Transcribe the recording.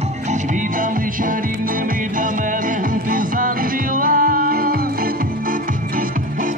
Квітами чарівними для мене ти зацвіла.